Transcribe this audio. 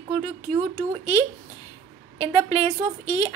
Equal to Q2E. In the place of E,